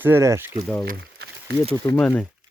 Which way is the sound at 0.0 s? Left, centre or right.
Right.